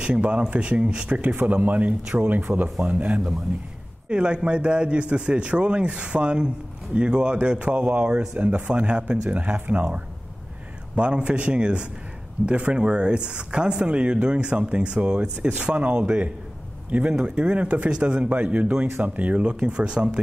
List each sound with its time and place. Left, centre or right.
0.0 s a man's voice: right
1.3 s speech: right
2.8 s a man's voice: right
11.0 s a man's voice: right